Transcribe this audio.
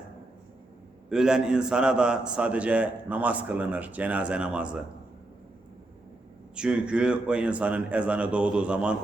Ölen insana da sadece namaz kılınır, cenaze namazı. Çünkü o insanın ezanı doğduğu zaman.